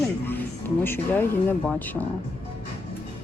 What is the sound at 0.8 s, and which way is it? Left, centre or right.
Speech, centre.